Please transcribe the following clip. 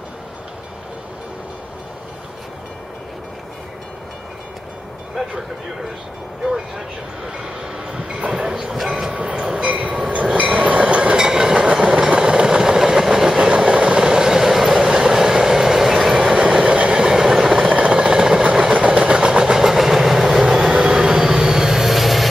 Metra commuters, your attention please. The next Metra train approaching.